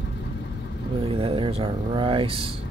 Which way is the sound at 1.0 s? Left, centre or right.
Right.